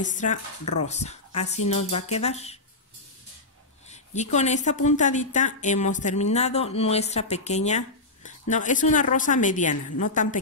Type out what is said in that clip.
Nuestra rosa, así nos va a quedar. Y con esta puntadita hemos terminado nuestra pequeña, no, es una rosa mediana, no tan pequeña.